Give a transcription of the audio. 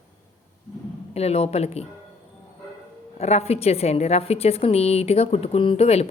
ఇలా లోపలికి రఫ్ ఇచ్చేసేయండి. రఫ్ ఇచ్చేసుకుని నీట్గా కుట్టుకుంటూ వెళ్ళిపోండి.